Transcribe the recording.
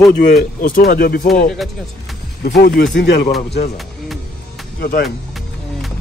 Ujue Osto, unajua before ujue Cindy alikuwa anakucheza. Hiyo time.